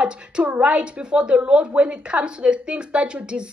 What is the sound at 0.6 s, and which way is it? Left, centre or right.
A woman's voice, right.